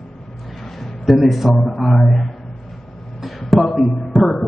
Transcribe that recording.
Then they saw the eye. Puffy, purple.